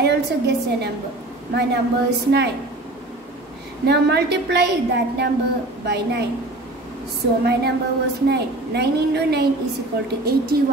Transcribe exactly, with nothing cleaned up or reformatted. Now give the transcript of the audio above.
I also guessed a number. My number is nine. Now multiply that number by nine. So my number was nine. nine into nine is equal to eighty-one.